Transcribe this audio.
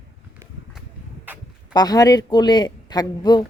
পাহাড়ের কোলে থাকবো।